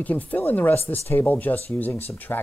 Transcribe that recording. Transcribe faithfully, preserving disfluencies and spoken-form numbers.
We can fill in the rest of this table just using subtraction.